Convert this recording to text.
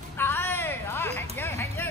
Đấy, đó, hay ghê, hay ghê.